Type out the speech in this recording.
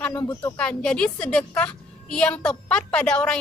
Membutuhkan. Jadi sedekah yang tepat pada orang.